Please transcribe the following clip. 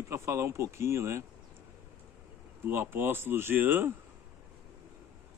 Para falar um pouquinho, né, do apóstolo Jean.